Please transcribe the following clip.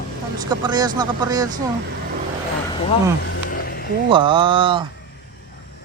Halos kaparehas na kaparehas niyo. Kuha. Kuha.